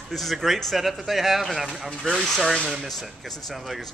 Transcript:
This is a great setup that they have, and I'm very sorry I'm going to miss it because it sounds like it's